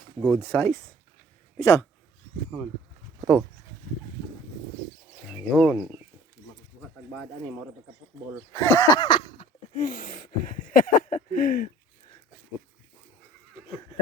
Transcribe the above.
Good size. Isa. Ito. Ayun. Makakuha tagbada ni mura pagka football.